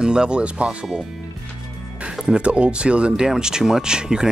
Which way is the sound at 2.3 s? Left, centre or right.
Right.